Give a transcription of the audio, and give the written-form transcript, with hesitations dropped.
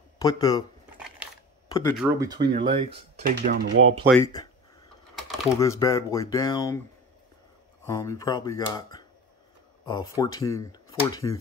Put the drill between your legs, take down the wall plate, pull this bad boy down. You probably got 14